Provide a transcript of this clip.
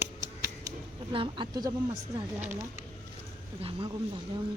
आपला आतूचा पण मस्त झाड लावला. घामाघूम झाले मी.